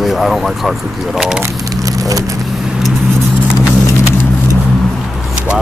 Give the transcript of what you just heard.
I don't like hard cookies at all. Like, why?